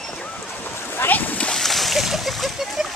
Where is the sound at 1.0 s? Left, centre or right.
Left.